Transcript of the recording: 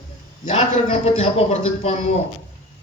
ಯಾಕ್ರ ಗಣಪತಿ ಹಬ್ಬ ಬರ್ತೈತಪ್ಪ ಅನ್ನೋ.